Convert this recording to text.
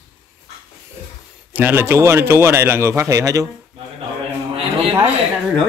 Nên là chú ở đây là người phát hiện hả chú? Em thấy rửa.